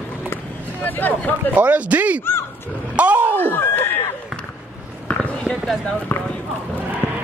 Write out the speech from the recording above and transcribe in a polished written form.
Oh, that's deep. Oh! He hit that down on you.